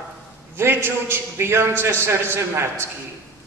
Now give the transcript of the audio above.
Wyczuć bijące serce matki.